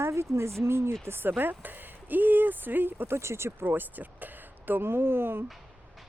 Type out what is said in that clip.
Навіть не змінюйте себе і свій оточуючий простір. Тому.